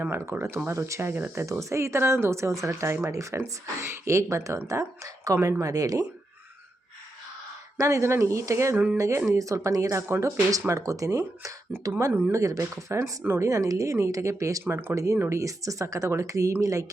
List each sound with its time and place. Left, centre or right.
0.0 s speech: right
7.8 s speech: right
13.5 s speech: right
14.6 s speech: right
14.9 s speech: right